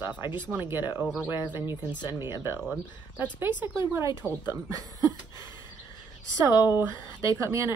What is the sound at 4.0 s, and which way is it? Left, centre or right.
Speech, right.